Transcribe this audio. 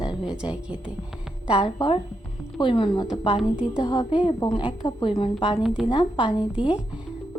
হয়ে যায় খেতে। তারপর পরিমাণ মতো পানি দিতে হবে এবং 1 কাপ পরিমাণ পানি দিলাম। পানি দিয়ে